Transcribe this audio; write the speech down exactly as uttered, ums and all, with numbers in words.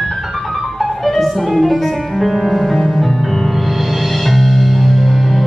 The Sound of Music.